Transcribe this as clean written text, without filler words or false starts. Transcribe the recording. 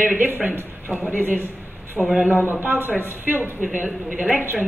Very different from what it is for a normal pulsar. It's filled with electrons.